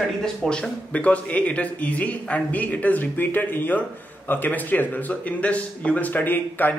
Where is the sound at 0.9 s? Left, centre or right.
Left.